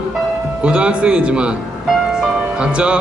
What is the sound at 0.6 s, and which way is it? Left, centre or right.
Music, centre.